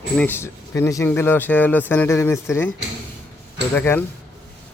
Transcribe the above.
Finishing দিল সে হলো sanitary মিস্ত্রি। তো দেখেন।